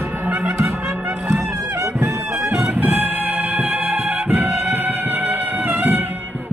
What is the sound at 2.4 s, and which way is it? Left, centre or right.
Music, right.